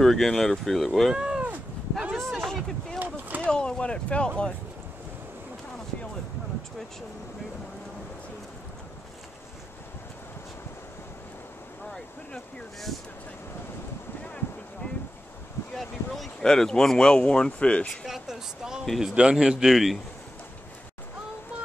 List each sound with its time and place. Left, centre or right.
0.0 s speech: centre
1.1 s a sound: centre
2.1 s boat: centre
3.0 s a sound: right
3.4 s speech: centre
14.2 s boat: centre
15.7 s speech: centre
18.0 s speech: centre